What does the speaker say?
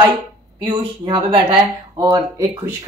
भाई पीयूष यहाँ पे बैठा है और एक खुश।